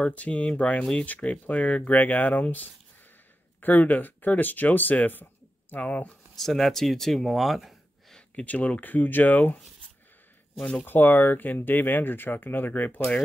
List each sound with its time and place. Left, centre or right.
0.0 s speech: left
6.3 s speech: centre
8.5 s speech: left
10.9 s speech: left